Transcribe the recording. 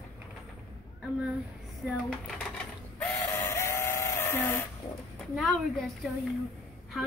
So now we're gonna show you how.